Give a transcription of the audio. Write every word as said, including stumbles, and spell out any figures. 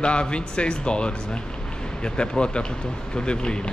Dá vinte e seis dólares, né? E até pro hotel que eu, tô, que eu devo ir, né?